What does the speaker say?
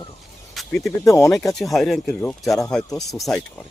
পৃথিবীতে অনেক আছে হাই র্যাঙ্কের লোক যারা হয়তো সুসাইড করে।